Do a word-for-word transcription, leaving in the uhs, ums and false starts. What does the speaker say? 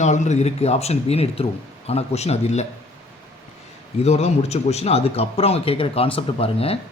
இருக்குது, ஆப்ஷன் பின்னு எடுத்துருவோம். ஆனால் கொஷின் அது இல்லை. இதோட தான் முடிச்ச கொஷின். அதுக்கப்புறம் அவங்க கேட்குற கான்செப்ட் பாருங்கள்.